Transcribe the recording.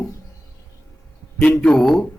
into.